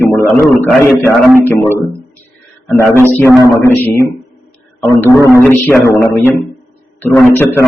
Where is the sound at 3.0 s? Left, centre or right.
Centre.